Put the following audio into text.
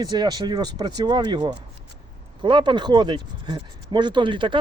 Я ще й розпрацював його. Клапан ходить. Може, то літака.